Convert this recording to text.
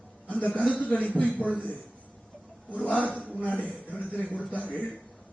அந்த கருத்து கணிப்பு இப்பொழுது ஒரு வாரத்துக்கு முன்னாலே என்னிடத்திலே கொடுத்தார்கள்.